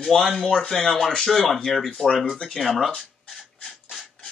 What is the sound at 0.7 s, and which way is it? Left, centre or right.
Speech, centre.